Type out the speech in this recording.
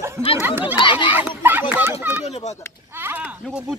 Ami ko buti bata, apa ko jone bata. Mi ko buti.